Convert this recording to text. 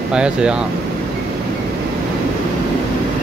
Pais se.